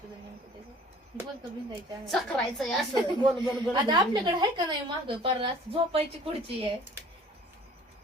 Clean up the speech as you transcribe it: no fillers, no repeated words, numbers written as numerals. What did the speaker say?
तुझं नेमकं त्याचं? गोल का भिंगायचं आहे? चक्रायचंय असं गोल गोल गोल. आता आपल्याकडे आहे का नाही माग पर झोपायची खुर्ची आहे.